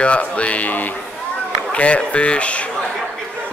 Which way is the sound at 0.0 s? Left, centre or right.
Left.